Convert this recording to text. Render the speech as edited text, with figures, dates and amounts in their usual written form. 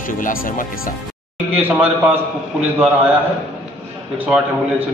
शिवविलास शर्मा के साथ। केस हमारे पास पुलिस द्वारा आया है, 108 एम्बुलेंस।